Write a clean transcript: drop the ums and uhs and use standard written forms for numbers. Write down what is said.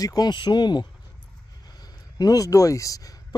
De consumo nos dois.